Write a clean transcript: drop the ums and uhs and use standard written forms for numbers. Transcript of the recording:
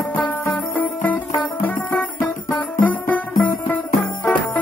(no speech)